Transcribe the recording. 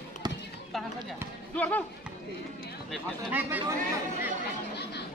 Tahan saja. Luar tuh.